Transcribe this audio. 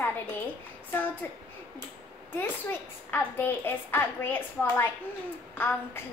Saturday. So this week's update is upgrades for like.